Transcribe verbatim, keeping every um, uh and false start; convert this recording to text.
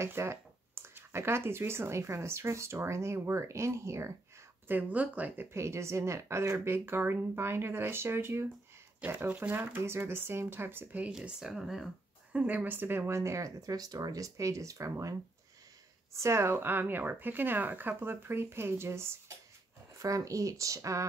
Like that. I got these recently from the thrift store, and they were in here. But they look like the pages in that other big garden binder that I showed you that open up. These are the same types of pages, so I don't know. There must have been one there at the thrift store, just pages from one. So, um, yeah, we're picking out a couple of pretty pages from each. Um,